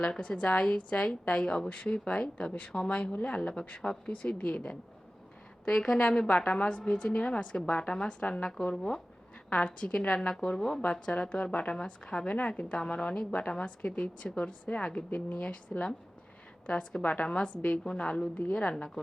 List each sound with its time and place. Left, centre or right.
0.0 s a woman's voice: centre
11.0 s a woman's voice: left
17.2 s a woman's voice: left